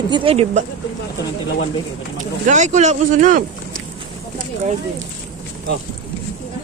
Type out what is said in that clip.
Eh, di ba? Ito ng tilawan ba? Gay ko lang ko sunod. Oh.